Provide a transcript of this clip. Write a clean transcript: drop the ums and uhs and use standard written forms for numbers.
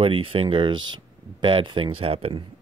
Sweaty fingers, bad things happen.